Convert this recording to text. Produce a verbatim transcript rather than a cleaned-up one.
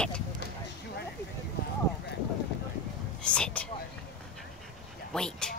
Sit. Wait.